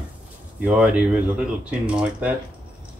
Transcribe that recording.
The idea is a little tin like that.